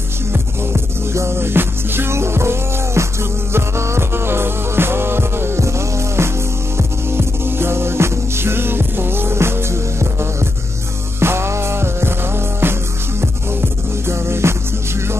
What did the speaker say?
Gotta get you home tonight. Gotta get you home tonight. I gotta get you.